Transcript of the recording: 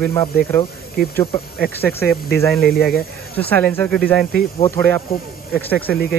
Wheel में आप देख रहे हो कि जो एक्सटेक से डिज़ाइन ले लिया गया है, जो साइलेंसर की डिज़ाइन थी वो थोड़े आपको एक्सटेक से ली गई।